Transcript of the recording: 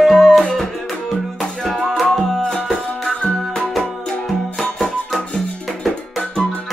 Revoluția.